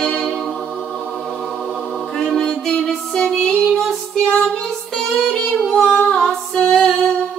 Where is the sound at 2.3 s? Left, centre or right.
Centre.